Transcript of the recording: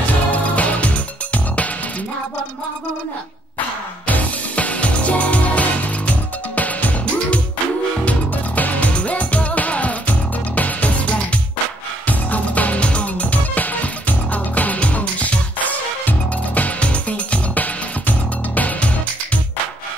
Now I'm all grown up. Yeah. Woo-hoo. Rebel. That's right. I'm on my own. I'll call my own shots. Thank you.